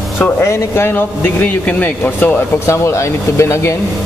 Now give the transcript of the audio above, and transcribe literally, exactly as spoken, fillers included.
So any kind of degree you can make. Or so, uh, for example, I need to bend again.